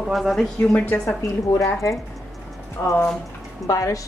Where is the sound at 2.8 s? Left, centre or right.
Left.